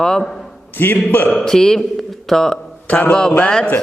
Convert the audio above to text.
Tibb. Tib, tabobat.